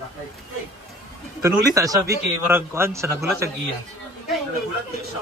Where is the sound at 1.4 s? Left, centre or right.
Centre.